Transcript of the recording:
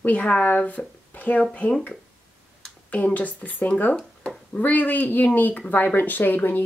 We have Pale Pink in just the single. Really unique, vibrant shade when you